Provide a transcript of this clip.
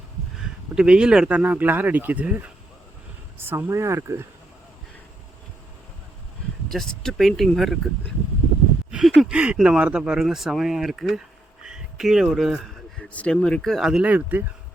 But வெயில் எடுத்தானா கிளார் அடிக்குது. செமையாக இருக்குது. ஜஸ்ட்டு பெயிண்டிங் மாதிரி இருக்குது. இந்த மரத்தை பாருங்கள், செமையாக இருக்குது. கீழே ஒரு ஸ்டெம் இருக்குது, அதில் இருக்குது.